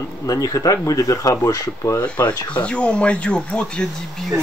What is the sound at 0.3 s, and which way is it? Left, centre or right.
Speech, left.